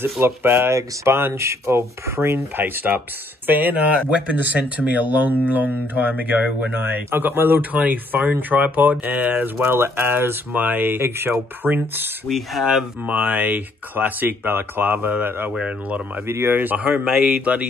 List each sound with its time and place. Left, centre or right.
0.0 s speech: right
12.3 s speech: centre
13.0 s speech: right
16.9 s speech: centre